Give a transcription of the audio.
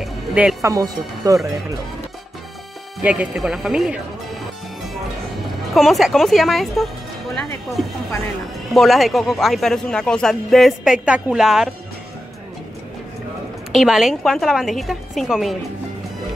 Del famoso Torre de Reloj. Y aquí estoy con la familia. ¿Cómo se llama esto? Bolas de coco con panela. Bolas de coco. Ay, pero es una cosa de espectacular. ¿Y valen cuánto la bandejita? 5.000.